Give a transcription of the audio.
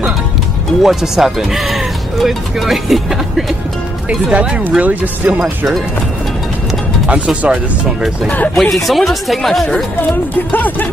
What just happened? What's going on right now? Did that dude really just steal my shirt? I'm so sorry, this is so embarrassing. Wait, did someone just take my shirt? That was good.